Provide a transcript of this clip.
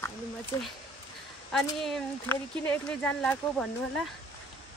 अनि म चाहिँ अनि फेरि किन एक्लै जानु लागेको भन्नु होला।